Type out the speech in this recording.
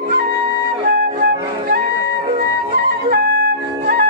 (no speech)